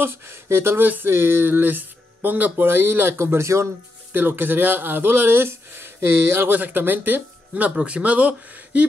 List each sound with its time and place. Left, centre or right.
0.0 s speech: right
4.1 s speech: right